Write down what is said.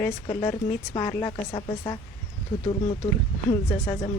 वेळेस कलर मीच मारला कसा बसा, थुतूर मुतूर जसा जमला.